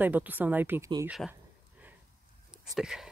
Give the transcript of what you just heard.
Bo tu są najpiękniejsze z tych.